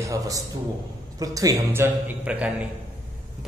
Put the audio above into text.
વસ્તુઓ, પૃથ્વી સમજણ એક પ્રકારની.